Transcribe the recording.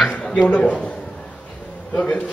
Jo, det var. Det var gött.